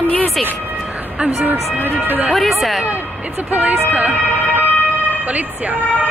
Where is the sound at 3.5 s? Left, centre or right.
Right.